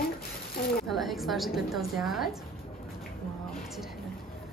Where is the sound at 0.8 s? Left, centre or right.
Centre.